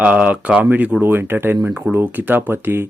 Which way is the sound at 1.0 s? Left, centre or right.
Right.